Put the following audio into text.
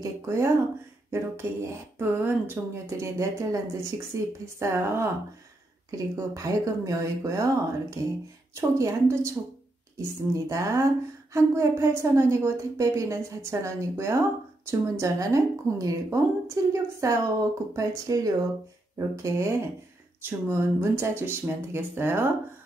되겠고요. 이렇게 예쁜 종류들이 네덜란드 직수입했어요. 그리고 밝은 묘이고요. 이렇게 촉이 한두 촉 있습니다. 한 구에 8,000원이고 택배비는 4,000원이고요. 주문 전화는 010-7645-9876 이렇게 주문 문자 주시면 되겠어요.